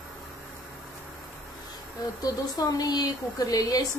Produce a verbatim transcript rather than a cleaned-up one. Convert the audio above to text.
तो दोस्तों हमने ये कुकर ले लिया, इसमें।